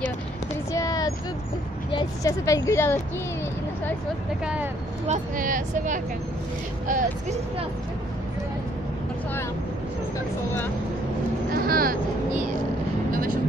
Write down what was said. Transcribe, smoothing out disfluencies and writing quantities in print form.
Друзья, тут я сейчас опять гуляла в Киеве и нашлась вот такая классная собака. Скажите, пожалуйста, как она называется? Торцовая. Торцовая. Ага, и Она сейчас.